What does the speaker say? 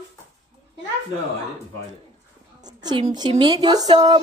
No, I didn't find it. She miss you so.